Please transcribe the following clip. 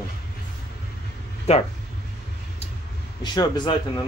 Так, еще обязательно.